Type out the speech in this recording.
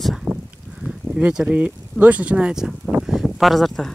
Ветер и дождь начинается. Пар изо рта.